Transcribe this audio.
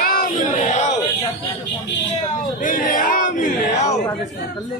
मिलने आओ, मिलने आओ, मिलने आओ।